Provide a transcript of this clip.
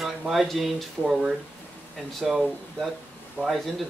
My genes forward, and so that buys into